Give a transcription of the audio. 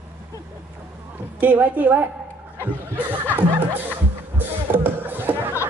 จี้ไว้จี้ไว้